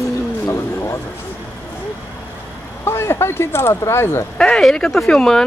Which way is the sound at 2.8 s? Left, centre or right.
Left.